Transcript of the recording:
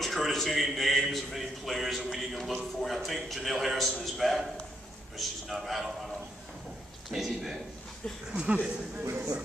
Curtis, any names of any players that we need to look for? I think Janelle Harrison is back, but she's not. I don't. Yeah, she's back.